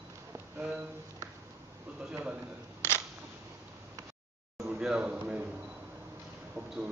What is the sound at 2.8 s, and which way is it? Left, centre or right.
Camera, left.